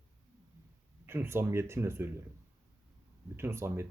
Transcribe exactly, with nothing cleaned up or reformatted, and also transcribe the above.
Bütün samimiyetimle söylüyorum. Bütün samimiyetimle.